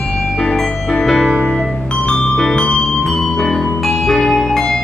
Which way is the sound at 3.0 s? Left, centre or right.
Centre.